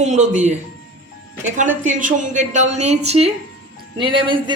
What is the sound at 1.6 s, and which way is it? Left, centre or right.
Speech, right.